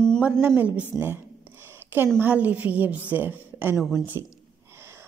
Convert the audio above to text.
عمرنا ما لبسناه. كان مهلي فيا بزاف أنا وبنتي.